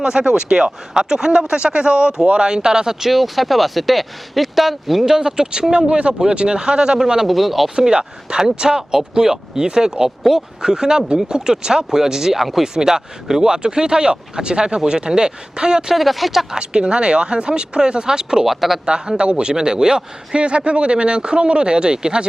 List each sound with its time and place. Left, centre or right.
0.0 s speech: right; by 5.1 s centre
5.1 s speech: centre
7.3 s speech: centre
7.8 s speech: right
16.0 s speech: centre
16.6 s speech: right
18.4 s speech: centre
18.9 s speech: right